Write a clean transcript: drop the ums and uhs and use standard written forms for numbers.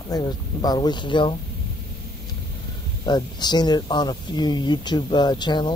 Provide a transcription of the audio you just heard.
I think it was about a week ago. I'd seen it on a few YouTube channels.